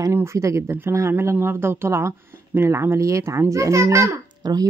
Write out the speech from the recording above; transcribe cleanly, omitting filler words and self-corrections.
يعني مفيدة جدا. فأنا هعملها النهارده وطالعه من العمليات، عندي انيميا رهيبة.